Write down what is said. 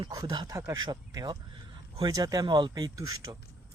ক্ষুধা থাকা সত্ত্বেও হয়ে যাতে আমি অল্পেই তুষ্ট।